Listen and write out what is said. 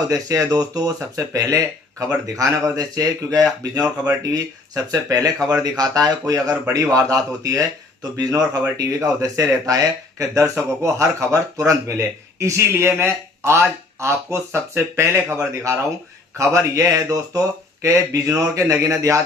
उद्देश्य है दोस्तों, सबसे पहले खबर दिखाने का उद्देश्य है, क्योंकि बिजनौर खबर टीवी सबसे पहले खबर दिखाता है। कोई अगर बड़ी वारदात होती है तो बिजनौर खबर टीवी का उद्देश्य रहता है कि दर्शकों को हर खबर तुरंत मिले। इसीलिए मैं आज आपको सबसे पहले खबर दिखा रहा हूं। खबर यह है दोस्तों कि बिजनौर के नगीना देहात।